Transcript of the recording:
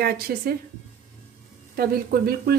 अच्छे से, तब बिल्कुल बिल्कुल।